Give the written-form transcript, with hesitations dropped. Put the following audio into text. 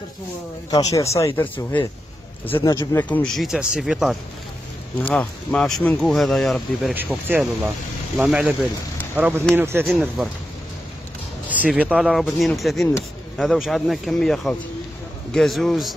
كاشير صاي درتو هي. زدنا جبنا لكم ال jus تاع السيفيطال. ها ما عرفتش من goût هذا، يا ربي يبارك، كوكتيل والله ما على بالي. راه ب 32 الف برك السيفيطال، راه ب 32 الف. هذا واش عندنا الكمية خاوتي، كازوز.